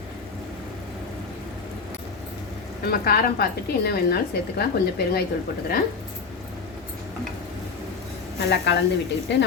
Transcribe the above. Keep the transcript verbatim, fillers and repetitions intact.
நம்ம காரம் பார்த்துட்டு என்ன வேணாலும் சேர்த்துக்கலாம். கொஞ்சம் பெருங்காயத்தூள் போட்டுக்கிறேன். நல்லா கலந்து விட்டுக்கிட்டு.